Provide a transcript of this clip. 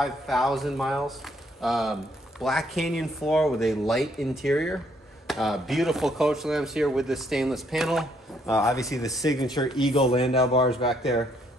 5,000 miles. Black Canyon floor with a light interior. Beautiful coach lamps here with the stainless panel. Obviously the signature Eagle Landau bars back there.